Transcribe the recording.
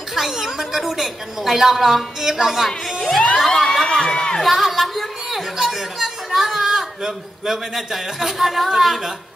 ใครยิ้มมันก็ดูเด็กกันหมด ไหนลองลอง ยิ้ม ลองก่อนลองก่อนลองก่อนอย่าหันหลังยิ้มนี่ เรียนนะ หันหน้ามา เริ่มไม่แน่ใจแล้ว หันหน้ามา จะดีเหรอ